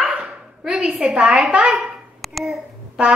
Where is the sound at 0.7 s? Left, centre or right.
Right.